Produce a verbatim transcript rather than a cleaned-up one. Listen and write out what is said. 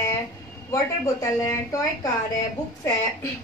Water बोतल है, toy car है, बुक्स है।